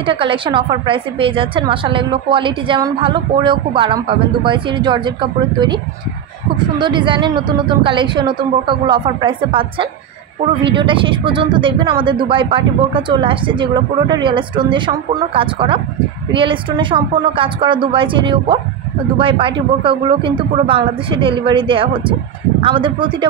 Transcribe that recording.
এটা collection offer প্রাইসে পেয়ে যাচ্ছেন। মাশাআল্লাহ, এগুলো কোয়ালিটি যেমন ভালো, পরেও খুব আরাম পাবেন। Dubai cherry georgette কাপড়ের তৈরি খুব সুন্দর ডিজাইনের নতুন নতুন কালেকশন, নতুন বোরকাগুলো অফার প্রাইসে পাচ্ছেন। পুরো ভিডিওটা শেষ পর্যন্ত দেখবেন। আমাদের দুবাই পার্টি বোরকা চলে আসছে, যেগুলো পুরোটা রিয়েল স্টোন দিয়ে সম্পূর্ণ কাজ করা, রিয়েল স্টোনে সম্পূর্ণ কাজ করা দুবাই চেরির উপর। দুবাই পার্টি বোরকাগুলো কিন্তু পুরো বাংলাদেশে ডেলিভারি দেওয়া হচ্ছে। আমাদের প্রতিটা